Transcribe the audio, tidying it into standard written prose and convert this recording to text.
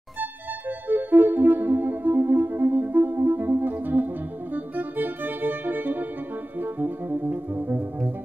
(no speech)